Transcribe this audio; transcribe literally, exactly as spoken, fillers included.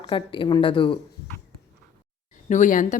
Cut ఉండదు. నువ్వు ఎంత.